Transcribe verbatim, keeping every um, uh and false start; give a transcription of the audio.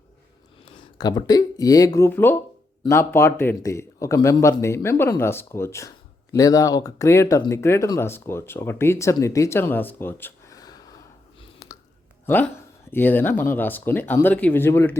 కాబట్టి ఏ గ్రూప్లో నా పార్ట్ ఏంటి, ఒక మెంబర్ని మెంబర్ని రాసుకోవచ్చు, లేదా ఒక క్రియేటర్ని క్రియేటర్ని రాసుకోవచ్చు, ఒక టీచర్ని టీచర్ని రాసుకోవచ్చు. అలా ఏదైనా మనం రాసుకొని అందరికీ విజిబిలిటీ.